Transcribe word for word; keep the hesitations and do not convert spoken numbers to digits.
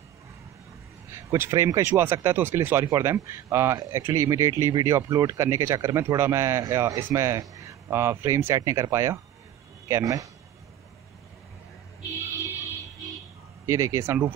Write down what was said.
कुछ फ्रेम का इशू आ सकता है तो उसके लिए sorry for them. Actually immediately video upload करने के चक्कर में थोड़ा मैं uh, इसमें फ्रेम सेट नहीं कर पाया कैम में। ये देखिए सनरूफ।